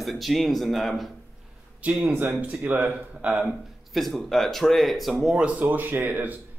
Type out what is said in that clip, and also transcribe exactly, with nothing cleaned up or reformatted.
That genes and um, genes and particular um, physical uh, traits are more associated.